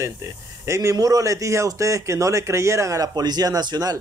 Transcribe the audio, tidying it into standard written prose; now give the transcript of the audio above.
En mi muro les dije a ustedes que no le creyeran a la Policía Nacional.